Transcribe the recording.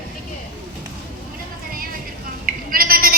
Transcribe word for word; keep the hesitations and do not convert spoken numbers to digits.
உங்களை பார்க்க.